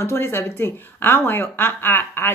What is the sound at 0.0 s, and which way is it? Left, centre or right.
A woman's voice, left.